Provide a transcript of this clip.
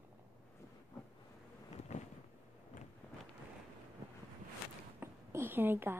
Here I got.